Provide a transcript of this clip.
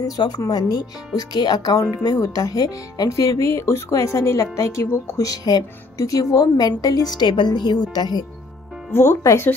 Of money उसके account में होता है एंड फिर भी उसको ऐसा नहीं लगता है कि वो खुश है, क्योंकि वो मेंटली स्टेबल नहीं होता है। वो पैसों।